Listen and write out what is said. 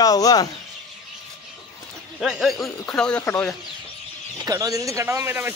क्या होगा? खड़ा हो जा, खड़ा हो जा, खड़ा हो, जल्दी खड़ा हो मेरा बच्चा।